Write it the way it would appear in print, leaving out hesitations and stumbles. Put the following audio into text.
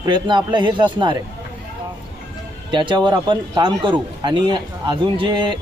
प्रयत्न आपला हेच असणार आहे, त्याच्यावर आपण काम करू आणि अजून जे.